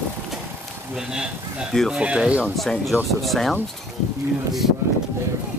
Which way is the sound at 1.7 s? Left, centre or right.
Centre.